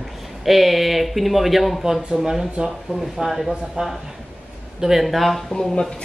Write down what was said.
E quindi mo vediamo un po', insomma, non so come fare, cosa fare, dove andare. Comunque.